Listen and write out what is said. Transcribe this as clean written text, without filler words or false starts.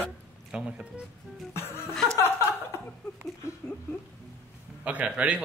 Don't look at this. Okay, ready?